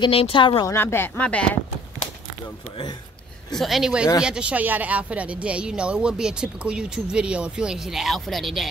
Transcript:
Named Tyrone. I'm back. My bad. No, I'm playing. So anyways, we had to show y'all the outfit of the day. You know, it wouldn't be a typical YouTube video if you ain't see the outfit of the day.